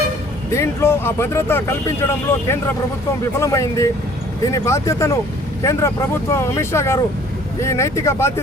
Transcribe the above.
దీంట్లో ఆ భద్రత కల్పించడంలో కేంద్ర ప్రభుత్వం విఫలమైంది. దీని బాధ్యతను కేంద్ర ప్రభుత్వం అమిత్ షా గారు ఈ నైతిక బాధ్యత.